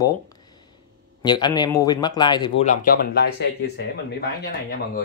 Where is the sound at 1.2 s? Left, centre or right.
Centre.